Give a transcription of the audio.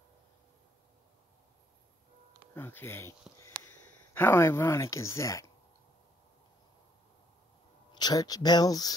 Okay. How ironic is that? Church bells.